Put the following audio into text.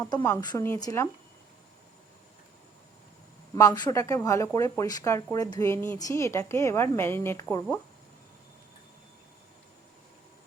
মতো মাংস নিয়েছিলাম। মাংসটাকে ভালো করে পরিষ্কার করে ধুয়ে নিয়েছি। এটাকে এবার ম্যারিনেট করব।